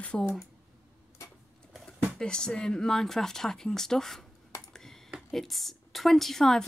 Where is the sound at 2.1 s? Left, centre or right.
Centre.